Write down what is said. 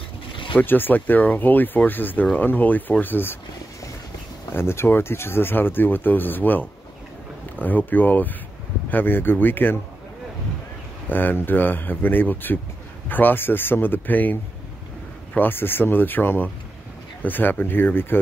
But just like there are holy forces, there are unholy forces, and the Torah teaches us how to deal with those as well. I hope you all are having a good weekend and have been able to process some of the pain, process some of the trauma that's happened here, because